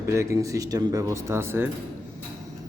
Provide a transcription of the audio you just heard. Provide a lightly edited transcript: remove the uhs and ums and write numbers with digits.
Braking system ব্যবস্থা আছে।